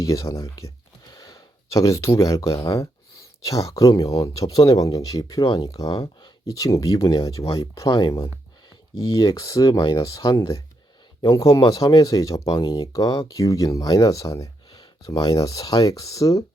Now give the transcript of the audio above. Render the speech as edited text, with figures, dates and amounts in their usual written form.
계산할게. 자, 그래서 두 배 할 거야. 자, 그러면 접선의 방정식이 필요하니까 이 친구 미분해야지. y prime은 2x 마이너스 4인데 0,3에서의 접방이니까 기울기는 마이너스 4네. 그래서 마이너스 4x.